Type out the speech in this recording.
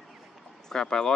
Crap, I lost.